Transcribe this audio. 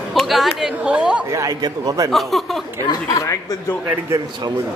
Hoegaarden, ho? Yeah, I got that now. Okay. When he cracked the joke, I didn't get it, Shaman.